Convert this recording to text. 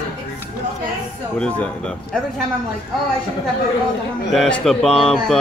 What is that though? Every time I'm like, oh, I should have that. That's the bomb.